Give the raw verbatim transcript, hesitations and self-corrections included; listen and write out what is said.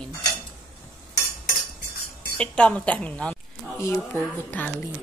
Estamos terminando. E o povo tá ali.